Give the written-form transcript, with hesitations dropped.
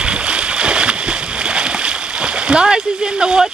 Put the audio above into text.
Lars is in the water.